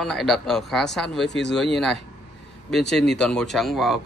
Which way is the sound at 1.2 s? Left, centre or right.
Left.